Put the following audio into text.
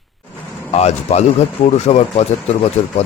আজ বালুরঘাট পৌরসভার ৭৫ বছর।